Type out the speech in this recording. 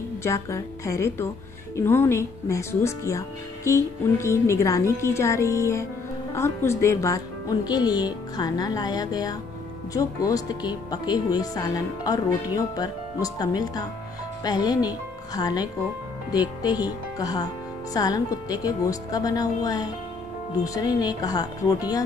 जाकर ठहरे तो इन्होंने महसूस किया कि उनकी निगरानी की जा रही है और कुछ देर बाद उनके लिए खाना लाया गया जो गोश्त के पके हुए सालन और रोटियों पर मुश्तमिल था। पहले ने खाने को देखते ही कहा, सालन कुत्ते के गोश्त का बना हुआ है। दूसरे ने कहा, रोटियां।